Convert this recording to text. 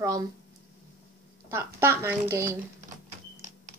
From that Batman game.